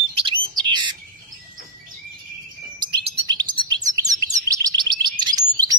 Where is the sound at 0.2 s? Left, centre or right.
Centre.